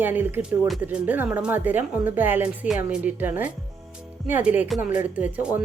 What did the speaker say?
ഞാനിതിലേക്ക് ഇട്ട് കൊടുത്തിട്ടുണ്ട്. നമ്മുടെ മധുരം ഒന്ന് ബാലൻസ് ചെയ്യാൻ വേണ്ടിയിട്ടാണ്. ഇനി അതിലേക്ക് നമ്മൾ എടുത്ത് വെച്ച